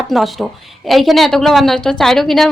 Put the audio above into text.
নষ্ট, এইখানে এতগুলো ভাত নষ্ট, চাইরো কিনার।